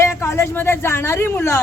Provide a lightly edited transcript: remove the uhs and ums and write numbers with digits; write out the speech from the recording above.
कॉलेजमध्ये जाणारी मुलं.